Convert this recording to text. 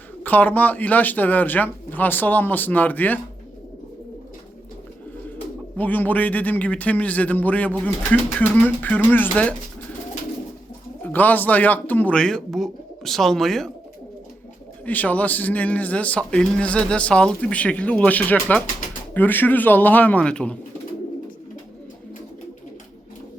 Karma ilaç da vereceğim hastalanmasınlar diye. Bugün burayı dediğim gibi temizledim. Buraya bugün pürmüzle gazla yaktım burayı, bu salmayı. İnşallah sizin elinize de sağlıklı bir şekilde ulaşacaklar. Görüşürüz. Allah'a emanet olun.